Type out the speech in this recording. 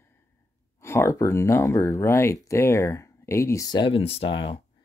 Harper number right there. 87 style.